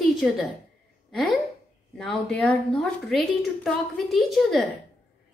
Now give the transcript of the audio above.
Each other, and now they are not ready to talk with each other.